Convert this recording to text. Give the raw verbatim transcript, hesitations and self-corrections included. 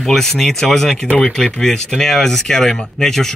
Bolesnice, ovo je za neki drugi klip, vidjet ćete, nema veze s kerovima. Neću.